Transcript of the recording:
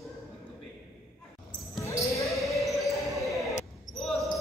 Muito bem.